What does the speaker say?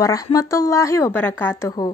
வரஹ்மத்துல்லாஹி வபரகாத்துஹு.